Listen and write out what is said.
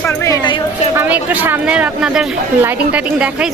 আমি একটু সামনের আপনাদের লাইটিং টাইটিং দেখাই।